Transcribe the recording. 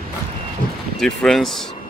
Difference.